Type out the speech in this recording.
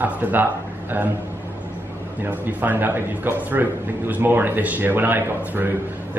After that, you know, you find out if you've got through. I think there was more on it this year. When I got through, there